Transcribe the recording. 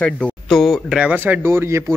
Side door. तो driver side door ये पूरा।